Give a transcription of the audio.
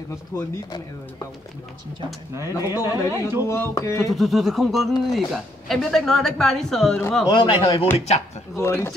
Nó thua đít mẹ rồi, tao 900. Đấy, nó không tốt đấy thì nó thua, ok. Thôi, thôi, thôi, không có gì cả. Em biết deck nó là deck Banisher rồi đúng không? Ôi, hôm nay thời vô địch chặt rồi. Vừa đi.